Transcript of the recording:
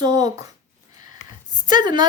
Сок. Це до нас.